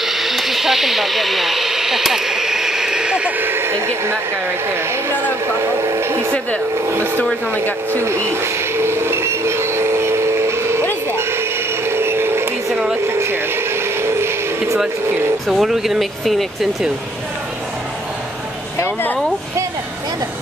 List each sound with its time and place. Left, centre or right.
0.0 s a sound: centre
3.3 s speech: right
5.6 s speech: right
7.9 s speech: right
8.4 s vehicle: right
13.0 s a sound: right
15.5 s speech: centre